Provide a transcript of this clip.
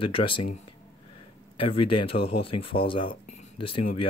The dressing every day until the whole thing falls out. This thing will be